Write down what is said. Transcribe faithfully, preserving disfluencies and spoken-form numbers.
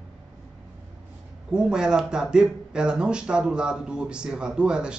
Como ela, tá de, ela não está do lado do observador, ela